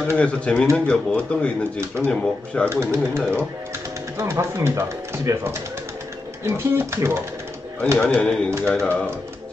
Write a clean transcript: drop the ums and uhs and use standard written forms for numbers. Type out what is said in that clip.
중에서 재밌는 게 뭐 어떤 게 있는지 쪼님 뭐 혹시 알고 있는 게 있나요? 좀 봤습니다. 집에서. 인피니티 워. 아니, 그게 아니라.